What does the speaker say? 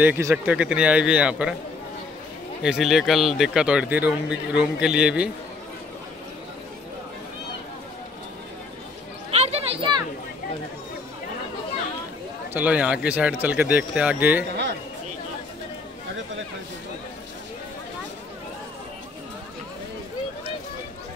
देख ही सकते हो कितनी आई हुई है यहाँ पर, इसीलिए कल दिक्कत हो रही थी रूम के लिए भी। चलो यहाँ की साइड चल के देखते हैं आगे।